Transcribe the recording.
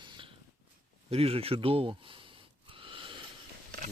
Ріже чудово.